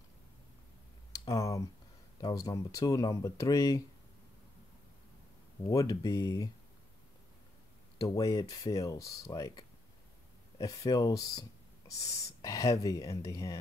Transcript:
That was number two. Number three would be the way it feels. Like, it feels heavy in the hand.